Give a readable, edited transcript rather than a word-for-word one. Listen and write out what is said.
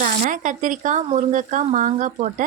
கத்திரிக்காய், முருங்கைக்காய், மாங்காய் போட்ட.